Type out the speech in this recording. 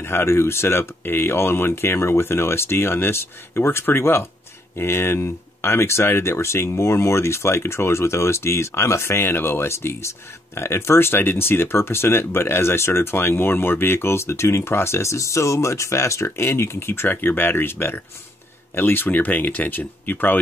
How to set up a all-in-one camera with an OSD on this. It works pretty well. And I'm excited that we're seeing more and more of these flight controllers with OSDs. I'm a fan of OSDs. At first, I didn't see the purpose in it, but as I started flying more and more vehicles, the tuning process is so much faster, and you can keep track of your batteries better, at least when you're paying attention. You probably